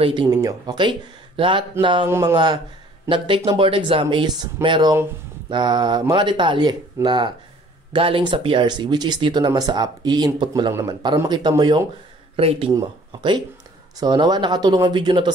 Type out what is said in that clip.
Rating ninyo. Okay? Lahat ng mga nag-take ng board exam is merong mga detalye na galing sa PRC, which is dito naman sa app, i-input mo lang naman para makita mo yung rating mo. Okay? So, nawa nakatulong ang video na to.